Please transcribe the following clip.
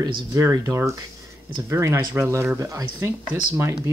Is very dark. It's a very nice red letter, but I think this might be